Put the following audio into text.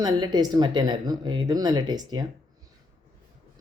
നല്ല ടേസ്റ്റ് മറ്റേനായിരുന്നു, ഇതും നല്ല ടേസ്റ്റിയാണ്.